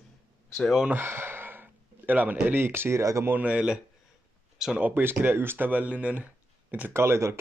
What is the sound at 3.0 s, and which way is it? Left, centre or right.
Speech, right.